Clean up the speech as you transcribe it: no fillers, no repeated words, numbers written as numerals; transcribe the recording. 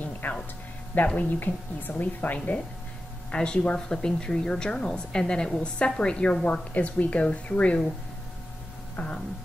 Out. That way you can easily find it as you are flipping through your journals, and then it will separate your work as we go through.